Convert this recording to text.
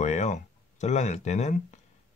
거예요. 잘라낼 때는.